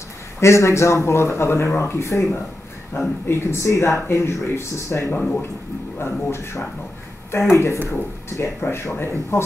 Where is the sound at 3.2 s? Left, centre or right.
Left.